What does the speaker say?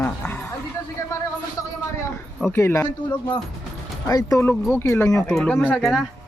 Andito si Kuya Mario. Kamusta, Kuya Mario? Okay lang. Ang tulog mo? Ay, tulog. Okay lang yung tulog natin. Kamusta ka na?